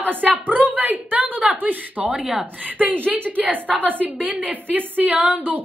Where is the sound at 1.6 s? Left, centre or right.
Right.